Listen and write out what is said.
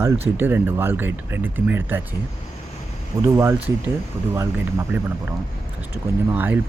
வால் சீட்டு, ரெண்டு வால் கைட் ரெண்டுத்தையுமே எடுத்தாச்சு. புது வால் சீட்டு, புது வால் கைட் நம்ம அப்ளை பண்ண போகிறோம். ஃபஸ்ட்டு கொஞ்சமாக ஆயில்.